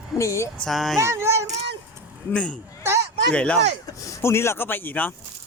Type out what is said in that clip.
หนี ใช่ แม่นเลยแม่น นี่ เตะแม่น เหนื่อยแล้วพรุ่งนี้เราก็ไปอีกเนาะ